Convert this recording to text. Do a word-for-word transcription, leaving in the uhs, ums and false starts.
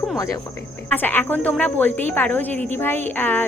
খুব মজাও পাবে। আচ্ছা, এখন তোমরা বলতেই পারো যে দিদিভাই।